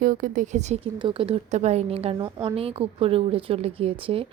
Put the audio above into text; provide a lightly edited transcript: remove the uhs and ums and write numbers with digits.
ওকে দেখেছি কিন্তু ওকে ধরতে পারিনি, কারণ অনেক উপরে উড়ে চলে গিয়েছে।